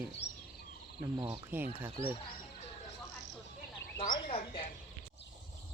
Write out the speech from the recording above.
น้ำหมอกแห้งคักเลย หนาวอยู่นะพี่แดง